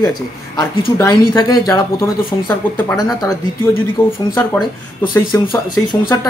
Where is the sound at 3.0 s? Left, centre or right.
Centre.